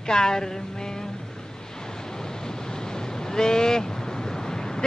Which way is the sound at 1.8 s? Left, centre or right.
Left.